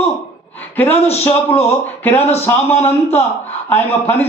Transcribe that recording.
కిరాణా షాపులో కిరాణా సామాన్ అంతా ఆమె పని.